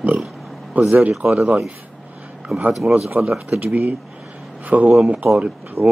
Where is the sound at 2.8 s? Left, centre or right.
Centre.